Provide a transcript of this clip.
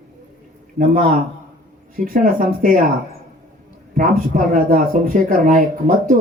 ನಮ್ಮ ಶಿಕ್ಷಣ ಸಂಸ್ಥೆಯ ಪ್ರಾಂಶುಪಾಲರಾದ ಸೋಮಶೇಖರ್ ನಾಯಕ್ ಮತ್ತು.